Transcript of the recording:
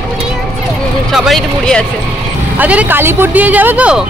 সবারই তো মুড়ি আছে। আচ্ছা, এটা কালীপুর দিয়ে যাবে তো?